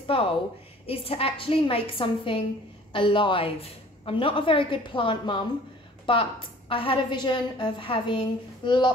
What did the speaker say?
Bowl is to actually make something alive. I'm not a very good plant mum, but I had a vision of having lots.